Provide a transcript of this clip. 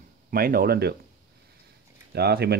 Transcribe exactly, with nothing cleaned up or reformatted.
Máy nổ lên được. Đó thì mình.